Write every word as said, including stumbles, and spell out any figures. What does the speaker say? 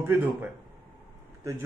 धूप है। तो।